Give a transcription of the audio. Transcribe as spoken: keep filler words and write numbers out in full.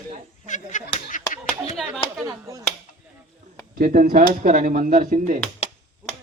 चेतन साळसकर आणि मंदार शिंदे.